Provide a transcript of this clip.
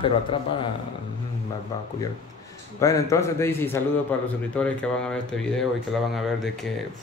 Pero atrás va cubierto. Bueno, entonces, Daisy, saludos para los suscriptores que van a ver este video y que la van a ver de que